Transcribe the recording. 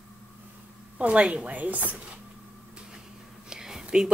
Well, anyways. Be